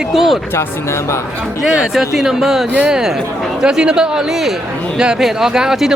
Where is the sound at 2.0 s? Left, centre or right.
Centre.